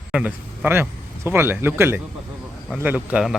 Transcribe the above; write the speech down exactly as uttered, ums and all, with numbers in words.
ഉണ്ട്. പറഞ്ഞോ, സൂപ്പറല്ലേ? ലുക്കല്ലേ? നല്ല ലുക്കാ കണ്ട.